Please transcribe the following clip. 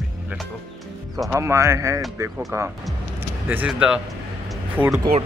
Let's go. तो हम आए हैं, देखो कहाँ, this is the food court.